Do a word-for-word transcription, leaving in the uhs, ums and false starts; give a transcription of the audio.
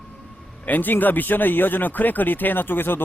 엔진과 미션을 이어주는 크랭크 retainer 쪽에서도.